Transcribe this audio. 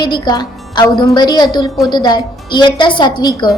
निवेदिका औदुंबरी अतुल पोतदार, इयत्ता 7वी क.